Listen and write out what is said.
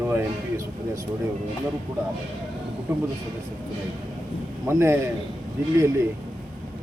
MP Supriya Sule ಅವರು ಎಲ್ಲರೂ ಕೂಡ ಒಂದು ಕುಟುಂಬದ ಸದಸ್ಯರ ಥರ ಇದ್ದರು. ಮೊನ್ನೆ ದಿಲ್ಲಿಯಲ್ಲಿ.